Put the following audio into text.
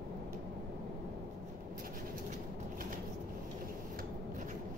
(no speech)